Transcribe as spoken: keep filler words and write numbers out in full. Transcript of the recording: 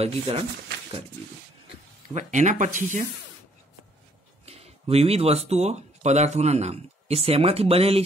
વર્ગીકરણ કરી દીધું. હવે એના પછી છે વિવિધ વસ્તુઓ, પદાર્થોના નામ, એ શેમાંથી બનેલી.